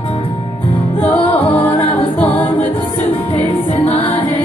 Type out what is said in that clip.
Lord, I was born with a suitcase in my hand.